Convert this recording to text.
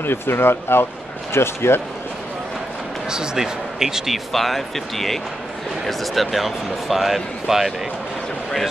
If they're not out just yet. This is the HD 558. Is the step down from the 558. It is.